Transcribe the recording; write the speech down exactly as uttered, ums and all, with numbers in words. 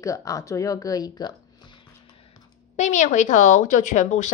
个啊，左右各一个。背面回头就全部上。